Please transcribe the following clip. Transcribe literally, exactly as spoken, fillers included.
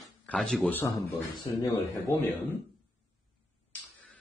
가지고서 한번 설명을 해보면.